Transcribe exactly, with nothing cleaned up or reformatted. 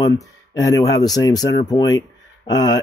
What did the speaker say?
And it will have the same center point. Uh,